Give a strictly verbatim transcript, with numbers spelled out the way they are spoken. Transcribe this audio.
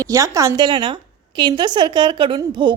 या कांद्याला ना केंद्र सरकारकडून भौ.